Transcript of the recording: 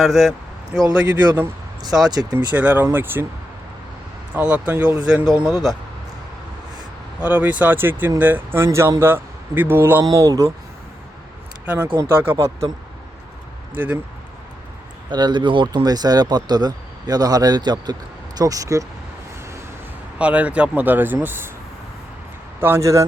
Nerede yolda gidiyordum. Sağa çektim bir şeyler almak için. Allah'tan yol üzerinde olmadı da. Arabayı sağa çektiğimde ön camda bir buğulanma oldu. Hemen kontağı kapattım. Dedim herhalde bir hortum vesaire patladı ya da hararet yaptık. Çok şükür hararet yapmadı aracımız. Daha önceden